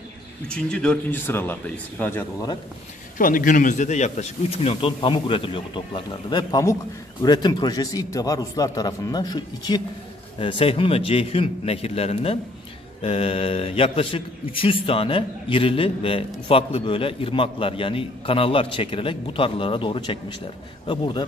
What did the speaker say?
3. 4. sıralardayız ihracat olarak. Şu anda günümüzde de yaklaşık 3 milyon ton pamuk üretiliyor bu topraklarda ve pamuk üretim projesi ilk defa Ruslar tarafından şu iki Seyhun ve Ceyhun nehirlerinden yaklaşık 300 tane irili ve ufaklı böyle irmaklar, yani kanallar çekilerek bu tarlalara doğru çekmişler. Ve burada